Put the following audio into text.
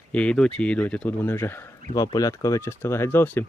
І йдуть, і йдуть. І тут вони вже два полятка вичистили геть зовсім.